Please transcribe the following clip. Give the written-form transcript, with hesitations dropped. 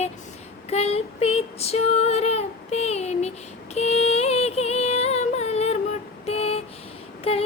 കൽപ്പിച്ചോരപ്പേനി കേകിയ മലർമുട്ടേ.